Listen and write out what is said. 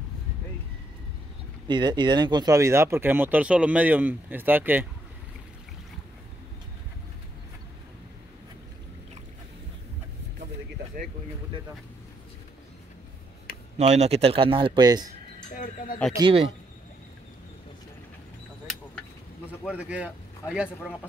Y denle con suavidad porque el motor solo medio está que... No, pues se quita seco, señor Buteta. No, y no quita el canal, pues. Pero el canal aquí ve. Está seco. No se acuerde que allá se fueron a pasar.